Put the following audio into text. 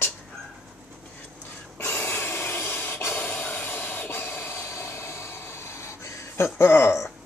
Ha ha.